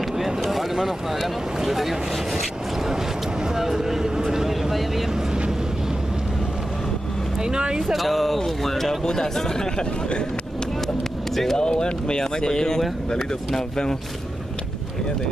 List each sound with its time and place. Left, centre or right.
0.0 s a sound: centre
7.3 s speech: right
7.8 s speech: centre
11.5 s speech: left